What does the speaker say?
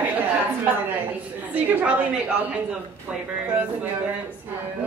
Yeah, it's really nice. So you can probably make all kinds of flavors. Frozen yogurt too.